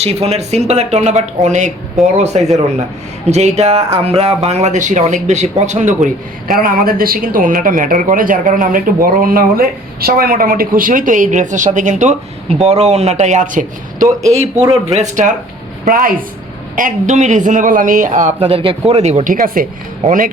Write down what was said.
শিফনের সিম্পল একটা ওড়না, বাট অনেক বড় সাইজের ওড়না, যেইটা আমরা বাংলাদেশিরা অনেক বেশি পছন্দ করি, কারণ আমাদের দেশে কিন্তু ওড়নাটা ম্যাটার করে, যার কারণে আমরা একটু বড় ওড়না হলে সবাই মোটামুটি খুশি হই। তো এই ড্রেসের সাথে কিন্তু বড় ওড়নাটাই আছে। তো এই পুরো ড্রেসটার প্রাইস একদমই রিজনেবল আমি আপনাদেরকে করে দিব, ঠিক আছে? অনেক।